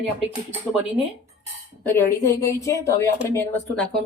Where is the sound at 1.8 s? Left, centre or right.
Centre.